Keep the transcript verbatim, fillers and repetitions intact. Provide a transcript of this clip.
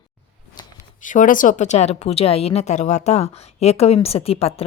షోడశోపచార పూజ అయిన తర్వాత ఏకవింశతి పత్ర.